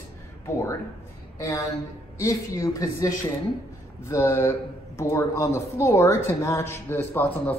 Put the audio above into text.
board. And if you position the board on the floor to match the spots on the